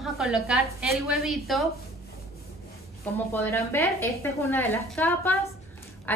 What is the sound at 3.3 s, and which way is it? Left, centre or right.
A woman's voice, centre.